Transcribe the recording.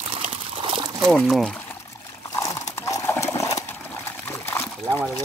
Oh no.